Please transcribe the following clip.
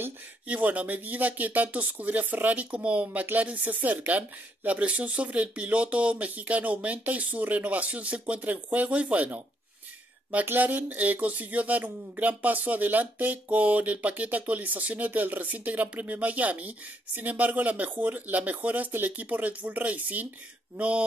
Y bueno, a medida que tanto Scuderia Ferrari como McLaren se acercan, la presión sobre el piloto mexicano aumenta y su renovación se encuentra en juego. Y bueno, McLaren consiguió dar un gran paso adelante con el paquete de actualizaciones del reciente Gran Premio de Miami. Sin embargo, las mejoras del equipo Red Bull Racing no